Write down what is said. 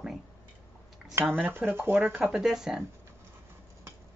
Me. So I'm going to put a quarter cup of this in.